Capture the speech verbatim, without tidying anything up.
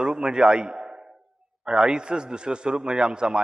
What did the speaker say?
स्वरूप म्हणजे आई आणि आईचंच दुसरं स्वरूप म्हणजे आमचा माय.